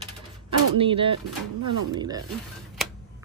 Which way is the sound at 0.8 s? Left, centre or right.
Centre.